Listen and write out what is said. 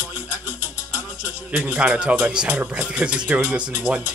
You can kind of tell that he's out of breath because he's doing this in one